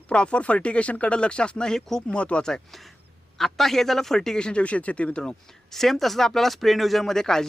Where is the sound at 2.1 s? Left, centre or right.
Left.